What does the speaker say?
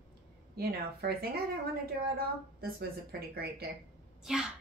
You know, for a thing I didn't want to do at all, this was a pretty great day. Yeah.